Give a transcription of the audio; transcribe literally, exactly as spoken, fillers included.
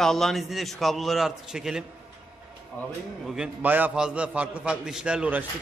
Allah'ın izniyle şu kabloları artık çekelim. Arabayı bilmiyorum. Bugün bayağı fazla farklı farklı işlerle uğraştık.